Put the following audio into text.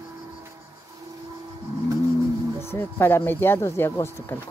Para mediados de agosto, calculo.